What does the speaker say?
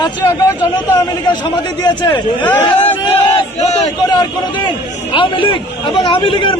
5ই August জনতা আওয়ামী লীগের সমাধি দিয়েছে। নতুন করে আর কোনোদিন আওয়ামী লীগ এবং আওয়ামী লীগের।